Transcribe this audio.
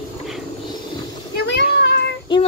Here we are! In the